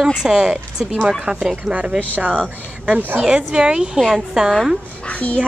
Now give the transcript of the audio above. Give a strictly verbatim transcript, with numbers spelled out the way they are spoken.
Him to, to be more confident, come out of his shell. Um, he is very handsome. He